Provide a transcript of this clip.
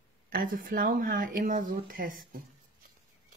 Also Flaumhaar immer so testen.